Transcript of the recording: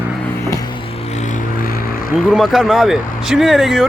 Bulgur makarna abi. Şimdi nereye gidiyoruz?